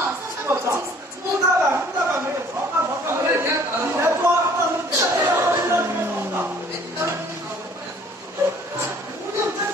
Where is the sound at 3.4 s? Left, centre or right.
Right.